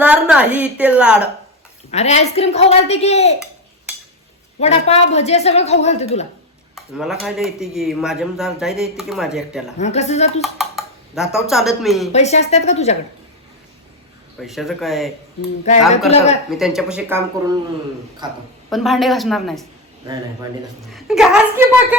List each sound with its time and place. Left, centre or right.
0.0 s speech: centre
1.9 s a woman's voice: centre
4.6 s a woman's voice: centre
6.7 s speech: centre
9.7 s a woman's voice: centre
10.4 s speech: centre
12.1 s a woman's voice: centre
14.4 s speech: centre
16.0 s a woman's voice: centre
16.5 s a woman's voice: centre
18.7 s speech: centre
20.9 s speech: centre